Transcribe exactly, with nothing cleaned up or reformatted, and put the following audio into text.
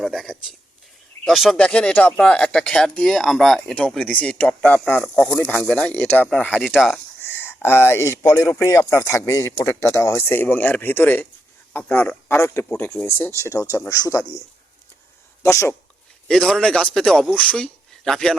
আমরা দেখাচ্ছি। দর্শক দেখেন, এটা আপনার একটা খ্যার দিয়ে আমরা এটা উপরে দিছি। এই টপটা আপনার কখনোই ভাঙবে না। এটা আপনার হাঁড়িটা আহ, এই পলের উপরেই আপনার থাকবে। এই প্রোটেক্টটা দেওয়া হয়েছে এবং এর ভেতরে আপনার আরও একটা প্রোটেক্ট রয়েছে, সেটা হচ্ছে আপনার সুতা দিয়ে। দর্শক, এই ধরনের গাছ পেতে অবশ্যই রাফিয়া।